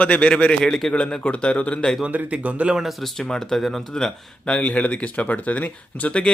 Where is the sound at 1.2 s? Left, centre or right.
Left.